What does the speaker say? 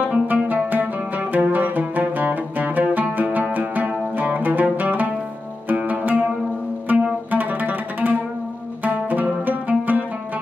(no speech)